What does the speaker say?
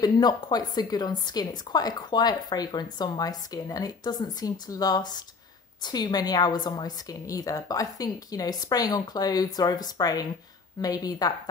But not quite so good on skin. It's quite a quiet fragrance on my skin, and it doesn't seem to last too many hours on my skin either. But I think, you know, spraying on clothes or overspraying, maybe that